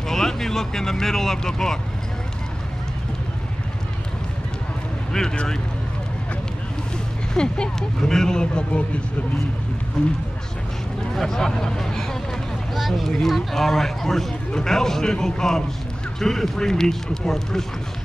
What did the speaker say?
Well, let me look in the middle of the book. Come here, dearie. The middle of the book is the needs improvement section. All right, of course, the Belsnickel comes 2 to 3 weeks before Christmas.